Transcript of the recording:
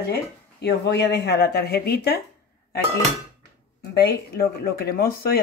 Y os voy a dejar la tarjetita. Aquí veis lo cremoso y